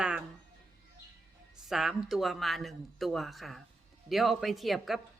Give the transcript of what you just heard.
าง สามตัวมาหนึ่งตัวค่ะ เดี๋ยวเอาไปเทียบกับ